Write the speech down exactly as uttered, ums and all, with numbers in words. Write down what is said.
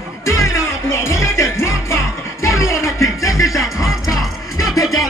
Doing a boy, when you get wrong bang. Go on a king, Jackie Chan, Hong Kong. Get a girl.